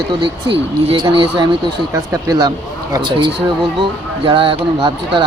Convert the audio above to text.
তো দেখছি, নিজে এখানে এসে আমি তো সেই কাজটা পেলাম। তো সেই হিসেবে বলবো, যারা এখনও ভাবছো তারা।